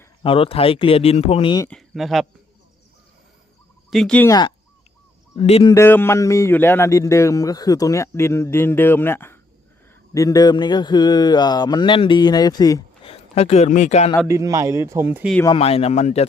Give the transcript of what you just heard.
เอารถไถเกลี่ยดินพวกนี้นะครับ จริงๆอ่ะ ดินเดิมมันมีอยู่แล้วนะ ดินเดิมก็คือตรงเนี้ย ดินเดิมเนี่ย ดินเดิมนี่ก็คือมันแน่นดีนะ FC ถ้าเกิดมีการเอาดินใหม่หรือถมที่มาใหม่นะมันจะ